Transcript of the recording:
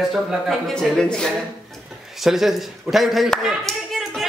Best of luck आप लोग को। चैलेंज क्या है? चलिए चलिए, उठाइए उठाइए उठाइए।